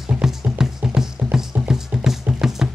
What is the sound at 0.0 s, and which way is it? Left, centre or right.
Music, centre.